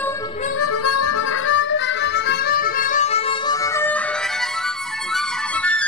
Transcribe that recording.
(no speech)